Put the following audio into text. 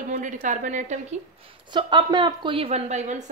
Bonded carbon atom की। सो अब मैं आपको ये one by one.